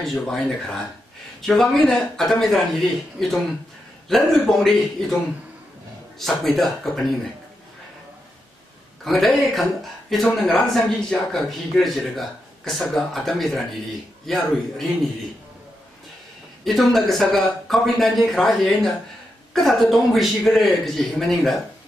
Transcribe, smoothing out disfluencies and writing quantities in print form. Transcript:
Chiwui vang eina kharāna. Chiwui vang eina atam hitharan hili ithum lanwui pongli ithum sakmeida kaphaningna. Khangatei ithumna ngarānsangki kaji akha khikhala jilaga, kasaka atam hitharan hili, yarui rin hili, ithumna kasaka COVID-19 kharā hi eina kathāda tongkhuishi khala kaji hi maningla,